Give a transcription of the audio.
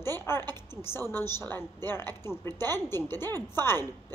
They are acting so nonchalant. They are acting, pretending that they're fine.